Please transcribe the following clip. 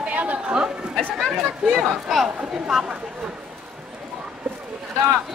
Essa cara tá aqui, ó. Dá.